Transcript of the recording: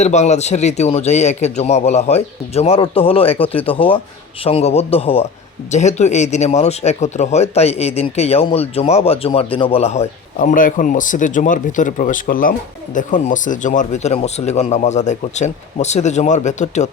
বাংলাদেশের রীতি অনুযায়ী একে জুমা বলা হয়। জুমার অর্থ হলো একত্রিত হওয়া, সংঘবদ্ধ হওয়া। যেহেতু এই দিনে মানুষ একত্র হয়, তাই এই দিনকে ইয়াউমুল জুমা বা জুমার দিনও বলা হয়। আমরা এখন মসজিদে জুমার ভিতরে প্রবেশ করলাম। দেখুন, মসজিদে জুমার ভিতরে মুসল্লিগণ নামাজ আদায় করছেন। মসজিদে জুমার ভেতরটি।